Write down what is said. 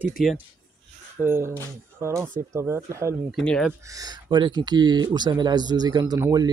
تيتيان فرنسي بطبيعة الحال ممكن يلعب، ولكن كي أسامة العزوزي كنظن هو اللي.